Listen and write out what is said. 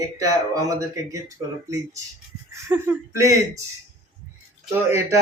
একটা আমাদেরকে গিফট করো প্লিজ প্লিজ। তো এটা।